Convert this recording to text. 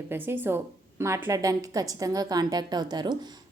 చెప్పేసి. సో మాట్లాడడానికి ఖచ్చితంగా కాంటాక్ట్ అవుతారు.